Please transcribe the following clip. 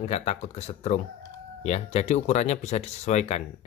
Nggak takut kesetrum ya. Jadi ukurannya bisa disesuaikan.